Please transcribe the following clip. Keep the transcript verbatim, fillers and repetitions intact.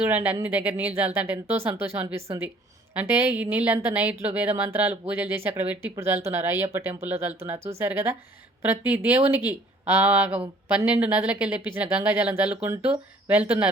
చూడండి, అన్ని దగ్గర నీళ్ళు చల్లుతుంటే ఎంతో సంతోషం అనిపిస్తుంది. అంటే ఈ నీళ్ళంతా నైట్లో వేద మంత్రాలు పూజలు చేసి అక్కడ పెట్టి ఇప్పుడు చల్లుతున్నారు. అయ్యప్ప టెంపుల్లో చల్లుతున్నారు. చూశారు కదా, ప్రతి దేవునికి ఆ పన్నెండు నదులకెళ్ళి తెప్పించిన గంగాజలం చల్లుకుంటూ వెళ్తున్నారు.